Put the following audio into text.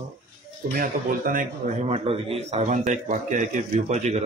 तुम्ही आता बोलताना एक हे म्हटलं होतं की साहेबांचं एक वाक्य आहे की भिवपाची गरज.